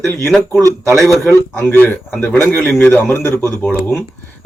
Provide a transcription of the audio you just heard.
இனக்குழு தலைவர்கள் அங்கு அந்த விலங்குகளின் மீது அமர்ந்திருப்பது போலவும்,